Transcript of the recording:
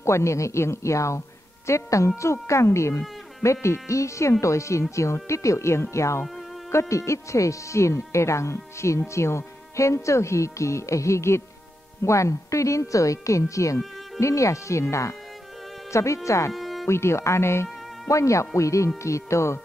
权能的荣耀。这当主降临，欲伫伊圣徒的身上得著荣耀，阁伫一切信的人身上显做稀奇的彼日，阮对恁做的见证，恁也信啦。11节，为著按呢，阮也为恁祈祷。